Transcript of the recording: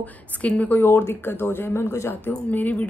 Skin में कोई और दिक्कत हो जाए। मैं उनको चाहती हूँ मेरी वीडियो।